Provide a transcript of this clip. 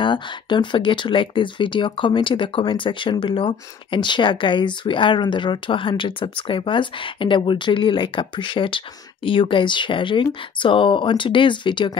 Don't forget to like this video, comment in the comment section below, and share, guys. We are on the road to 100 subscribers, and I would really like appreciate you guys sharing. So on today's video,